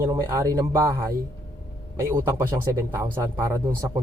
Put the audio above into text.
Ng may-ari ng bahay, may utang pa siyang 7,000 para dun sa.